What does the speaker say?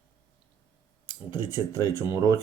У 33-му році.